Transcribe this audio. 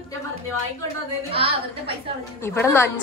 ഇവിടെ.